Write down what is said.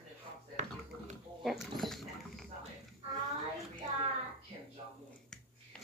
Next.